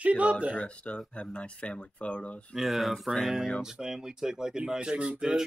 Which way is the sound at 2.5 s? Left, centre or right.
Centre.